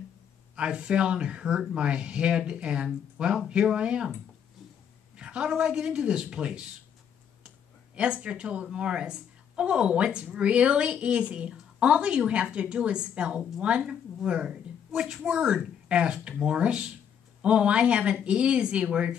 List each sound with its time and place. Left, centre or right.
0.6 s speech: centre
5.1 s a sound: right
5.6 s speech: centre
7.9 s speech: centre
14.9 s a woman's voice: centre